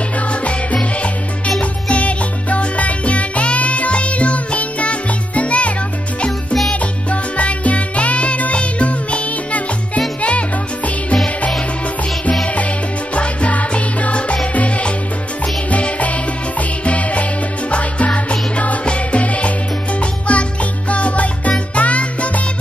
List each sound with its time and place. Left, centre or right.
0.3 s music: left
6.7 s music: left
13.1 s music: left